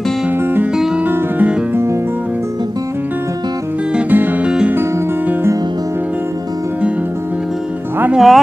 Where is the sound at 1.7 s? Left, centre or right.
Right.